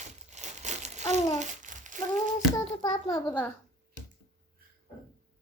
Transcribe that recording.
Anne, bunu istiyordu, bakma buna.